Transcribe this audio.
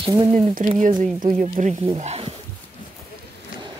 Мене не прив'язують, бо я брудніла.